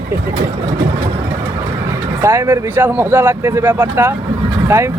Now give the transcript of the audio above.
সাইমের বিশাল মজা লাগতেছে ব্যাপারটা। সাইম।